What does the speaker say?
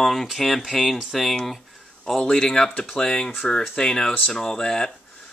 Campaign thing, all leading up to playing for Thanos and all that.